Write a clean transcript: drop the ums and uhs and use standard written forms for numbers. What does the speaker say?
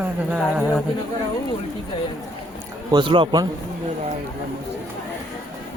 पोचलो आपण.